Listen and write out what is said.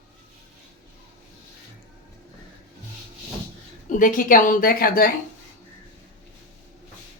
দেখি কেমন দেখা যায়।